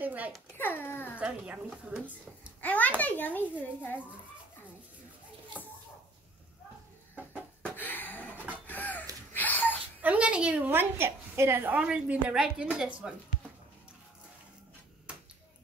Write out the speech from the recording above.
Like some yummy foods. I want the yummy food because I'm gonna give you one tip. It has always been the right in this one.